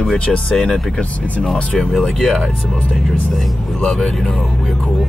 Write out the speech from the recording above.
We're just saying it because it's in Austria and we're like, yeah, it's the most dangerous thing. We love it, you know, we're cool.